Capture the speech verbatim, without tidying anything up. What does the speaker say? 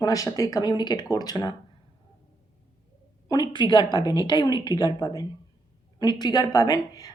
ওনার সাথে কমিউনিকেট করছো না, উনি ট্রিগার পাবেন, এটাই উনি ট্রিগার পাবেন, উনি ট্রিগার পাবেন।